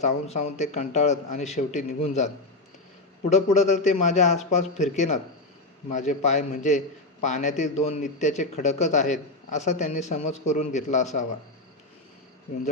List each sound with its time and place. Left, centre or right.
0.0 s a man's voice: left